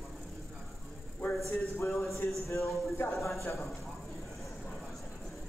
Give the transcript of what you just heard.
Where it's his will, it's his bill. We've got a bunch of them.